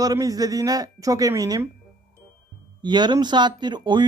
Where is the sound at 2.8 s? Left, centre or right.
Right.